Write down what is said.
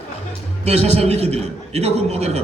তো এরশাদ সাহেব লিখে দিলেন। এটা খুব মজার ব্যাপার।